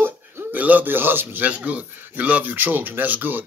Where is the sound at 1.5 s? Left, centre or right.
Right.